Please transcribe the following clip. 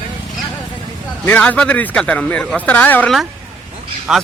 నేను ఆసుపత్రికి తీసుకెళ్తాను, మీరు వస్తారా ఎవరన్నా?